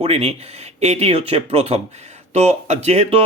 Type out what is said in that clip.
করিনি, এটি হচ্ছে প্রথম। তো যেহেতু